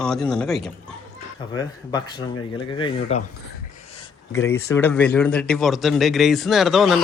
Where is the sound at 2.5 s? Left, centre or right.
Centre.